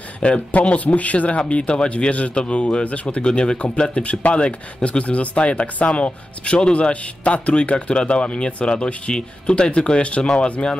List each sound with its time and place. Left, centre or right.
0.2 s speech: left